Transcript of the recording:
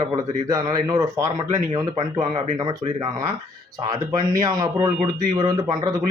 போல தெரியுது. அதனால் இன்னொரு ஒரு ஃபார்மெட்டில் நீங்கள் வந்து பண்ணிட்டு வாங்க அப்படின்ற மாதிரி சொல்லியிருக்காங்களாம். ஸோ அது பண்ணி அவங்க அப்ரூவல் கொடுத்து இவர் வந்து பண்ணுறதுக்குள்ளே.